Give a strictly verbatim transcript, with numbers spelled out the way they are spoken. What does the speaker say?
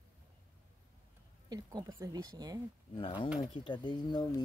Ele compra essas bichinhas, é? Não, aqui tá desde novinho.